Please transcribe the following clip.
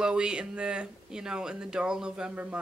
Glowy in the, you know, in the dull November month.